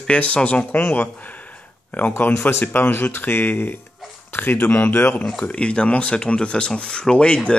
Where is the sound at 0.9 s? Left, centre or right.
Left.